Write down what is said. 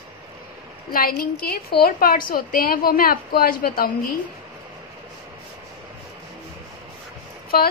Lining के 4 parts होते हैं, वो मैं आपको आज बताऊंगी। फर्स्ट।